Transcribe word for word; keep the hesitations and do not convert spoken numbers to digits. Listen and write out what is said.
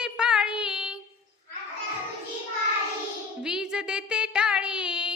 पाळी, वीज देते टाळी.